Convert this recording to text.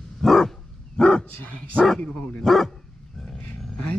See you holding. Hey?